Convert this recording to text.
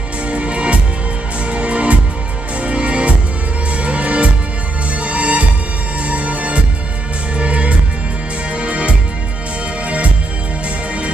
(no speech)